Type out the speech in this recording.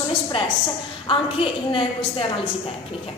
Sono espresse anche in queste analisi tecniche.